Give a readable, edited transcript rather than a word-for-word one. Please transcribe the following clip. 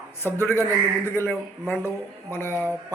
సభ్యుడిగా నన్ను ముందుకెళ్ళమండం మన.